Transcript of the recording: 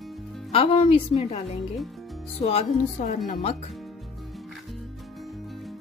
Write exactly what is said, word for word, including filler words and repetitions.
अब हम इसमें डालेंगे स्वाद अनुसार नमक।